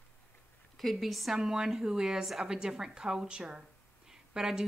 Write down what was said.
Could be someone who is of a different culture. But I do